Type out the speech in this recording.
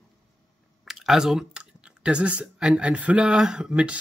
Also, das ist ein Füller mit